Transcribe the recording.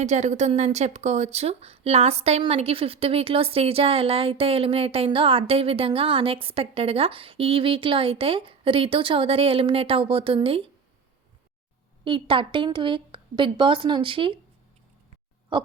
జరుగుతుందని చెప్పుకోవచ్చు. Last time మనకి ఫిఫ్త్ వీక్లో శ్రీజ ఎలా అయితే ఎలిమినేట్ అయిందో అదే విధంగా అన్ఎక్స్పెక్టెడ్గా ఈ వీక్లో అయితే రీతు చౌదరి ఎలిమినేట్ అవబోతుంది. ఈ 13th week big boss నుంచి.